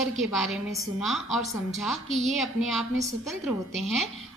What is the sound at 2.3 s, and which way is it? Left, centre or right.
A woman's voice, centre.